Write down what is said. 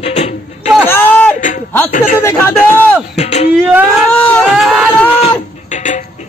हंस के तो दिखा दो।